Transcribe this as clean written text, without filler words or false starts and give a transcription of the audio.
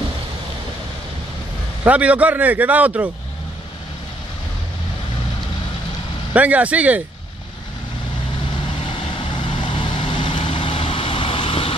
Rápido, Corne, que va otro. Venga, sigue.